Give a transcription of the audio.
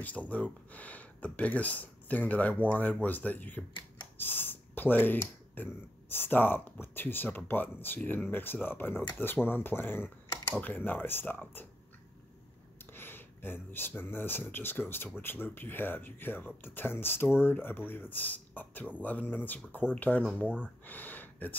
The loop. The biggest thing that I wanted was that you could play and stop with two separate buttons, so you didn't mix it up. I know this one I'm playing. Okay, now I stopped. And you spin this and it just goes to which loop you have. You have up to 10 stored. I believe it's up to 11 minutes of record time or more. It's